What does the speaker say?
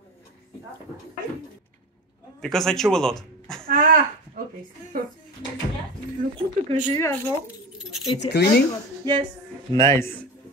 Because I chew a lot. Ah, ok. Le couple que j'ai eu avant était Cleaning? Adorable. Yes. Nice.